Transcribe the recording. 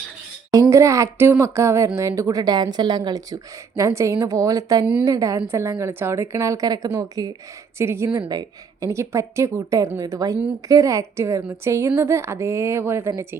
ഭയങ്കര ആക്റ്റീവ് മക്കാവായിരുന്നു. എന്റെ കൂടെ ഡാൻസ് എല്ലാം കളിച്ചു. ഞാൻ ചെയ്യുന്ന പോലെ തന്നെ ഡാൻസ് എല്ലാം കളിച്ചു. അവിടെ നിൽക്കുന്ന ആൾക്കാരൊക്കെ നോക്കി ചിരിക്കുന്നുണ്ടായി. എനിക്ക് പറ്റിയ കൂട്ടായിരുന്നു ഇത്. ഭയങ്കര ആക്റ്റീവായിരുന്നു. ചെയ്യുന്നത് അതേപോലെ തന്നെ ചെയ്യും.